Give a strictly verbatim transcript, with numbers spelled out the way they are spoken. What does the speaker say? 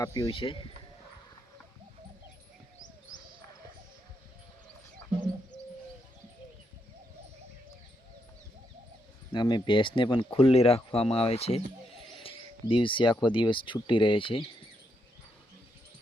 આપ્યું છે. અમે ભેંસને પણ ખુલ્લી રાખવામાં આવે છે, દિવસે આખો દિવસ છૂટી રહે છે.